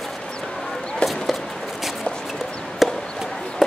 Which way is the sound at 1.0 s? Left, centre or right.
Left.